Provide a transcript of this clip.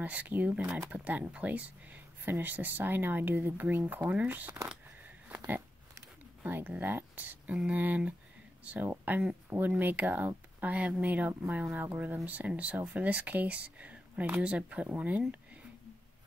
A Skewb, and I'd put that in place. Finish this side. Now I do the green corners like that, and then so I would make up, I have made up my own algorithms, and so for this case, what I do is I put one in.